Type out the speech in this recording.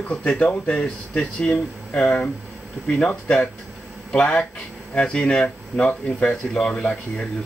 They seem to be not that black as in a not infested larvae like here you